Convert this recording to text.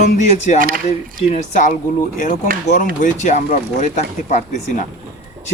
দিয়েছে আমাদের টিনের চালগুলো এরকম গরম হয়েছে, আমরা ঘরে থাকতে পারতেছি না।